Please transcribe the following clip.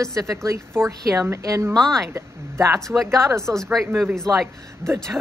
Specifically for him in mind. That's what got us those great movies like The